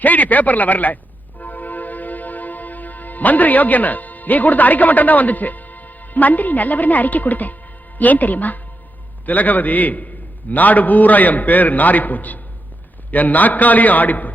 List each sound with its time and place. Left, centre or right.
0.0 s speech: left
1.4 s music: left
7.9 s a man's voice: left